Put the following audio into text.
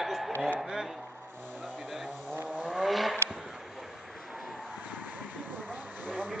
Ναι. Έλα, πηδάει.